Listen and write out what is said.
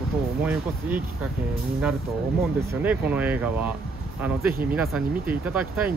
ことを思い起こすいいきっかけになると思うんですよね、この映画は。ぜひ皆さんに見ていただきたい。